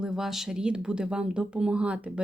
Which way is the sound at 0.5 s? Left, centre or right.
Right.